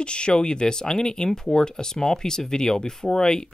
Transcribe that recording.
Show you this. I'm going to import a small piece of video before I